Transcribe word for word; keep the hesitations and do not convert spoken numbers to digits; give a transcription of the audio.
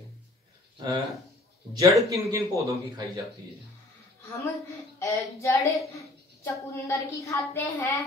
जड़ किन किन पौधों की खाई जाती है? हम जड़ चुकंदर की खाते हैं।